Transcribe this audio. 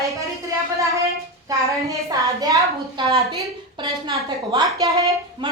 सहायकारी क्रियापद आहे, कारण हे साध्या भूतकाळातील प्रश्नार्थक वाक्य आहे.